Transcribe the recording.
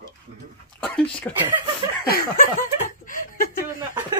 これしかない。貴重な。